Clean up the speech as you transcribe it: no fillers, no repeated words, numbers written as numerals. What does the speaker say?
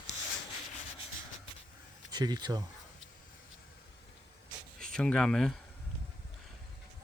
Czyli co? Ściągamy.